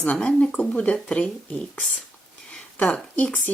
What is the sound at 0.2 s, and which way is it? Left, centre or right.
Speech, left.